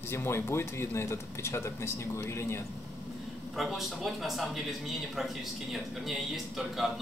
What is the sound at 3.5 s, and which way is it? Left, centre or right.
Speech, centre.